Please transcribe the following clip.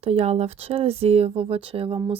Стояла в черзі в овочевому.